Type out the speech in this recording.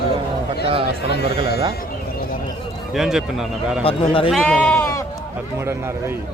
పక్క స్థలం దొరకలేదా? ఏం చెప్పినా బేరం? 13.5. 13,500.